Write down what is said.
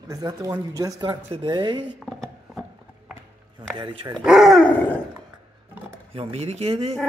Is that the one you just got today? You want Daddy try to get it? You want me to get it?